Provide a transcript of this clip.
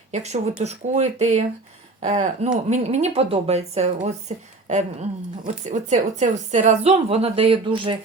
Якщо ви тушкуєте, ну, мені подобається ось, оце все разом, воно дає дуже.